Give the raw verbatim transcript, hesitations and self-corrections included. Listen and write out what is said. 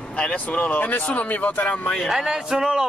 E nessuno lo... E nessuno mi voterà mai. E nessuno lo